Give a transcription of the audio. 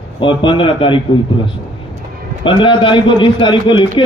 और 15 तारीख को ही खुलासा हो गया। 15 तारीख को, जिस तारीख को लिख के।